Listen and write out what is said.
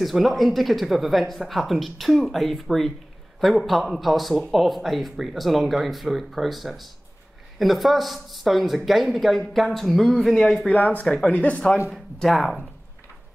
Were not indicative of events that happened to Avebury, they were part and parcel of Avebury as an ongoing fluid process. In the first, stones again began to move in the Avebury landscape, only this time down.